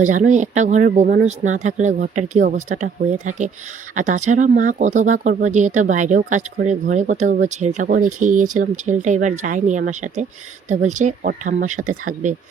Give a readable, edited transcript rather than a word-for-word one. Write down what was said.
জানোই একটা ঘরের বউ মানুষ না থাকলে ঘরটার কী অবস্থাটা হয়ে থাকে। আর তাছাড়া মা কত বা করবো, যেহেতু বাইরেও কাজ করে, ঘরে কত করবো। ছেলেটাকেও রেখে গিয়েছিলাম, ছেলেটা এবার যায়নি আমার সাথে, তো বলছে ওর ঠাম্মার সাথে থাকবে।